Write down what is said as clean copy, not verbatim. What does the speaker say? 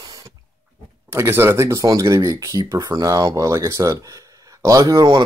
Like I said, I think this phone's going to be a keeper for now, but like I said, a lot of people don't want to